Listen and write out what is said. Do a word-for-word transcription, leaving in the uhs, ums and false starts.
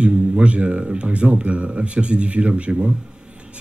Moi, j'ai par exemple un, un Cercidiphyllum chez moi.